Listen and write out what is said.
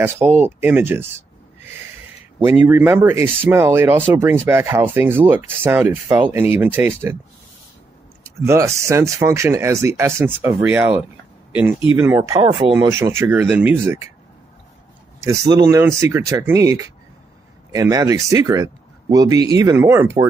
As whole images. When you remember a smell, it also brings back how things looked, sounded, felt, and even tasted. Thus, scents function as the essence of reality, an even more powerful emotional trigger than music. This little-known secret technique and magic secret will be even more important.